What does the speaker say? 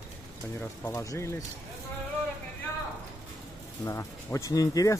Они расположились. Да. Очень интересно.